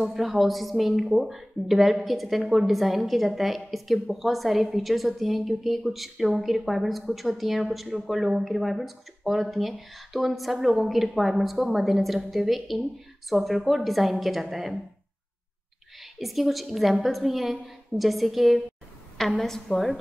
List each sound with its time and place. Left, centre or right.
0.0 s a woman's voice: centre
16.0 s a woman's voice: centre
19.4 s a woman's voice: centre